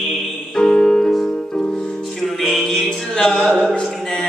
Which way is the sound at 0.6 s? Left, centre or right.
Centre.